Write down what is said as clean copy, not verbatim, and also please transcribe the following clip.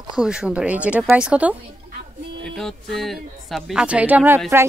খুবই সুন্দর। এই যেটা প্রাইস কত? এটা হচ্ছে 26। আচ্ছা, এটা আমরা প্রাইস।